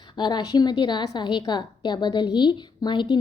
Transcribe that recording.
राशीमध्ये रास आहे का त्याबद्दल ही माहिती.